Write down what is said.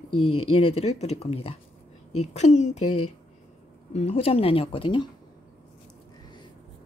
얘네들을 뿌릴 겁니다. 이 큰 호접란이었거든요.